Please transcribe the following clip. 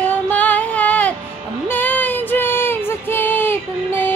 My head, a million dreams are keeping me.